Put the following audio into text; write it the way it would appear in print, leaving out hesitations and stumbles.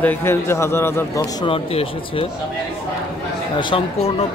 দেখেন যে হাজার হাজার দর্শনার্থী এসেছে। সম্পূর্ণ।